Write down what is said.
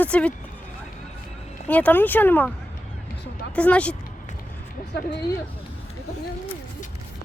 Це від. Ні, там нічого нема. Ти, значить, Я так не їду. Я так не вмію.